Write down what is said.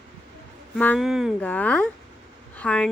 ಮಂಗ.